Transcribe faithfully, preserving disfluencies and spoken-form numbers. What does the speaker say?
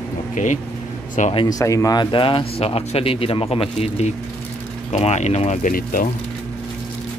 Okay. So, ensaymada. So, actually, hindi naman ako mahilig kumain ng mga ganito.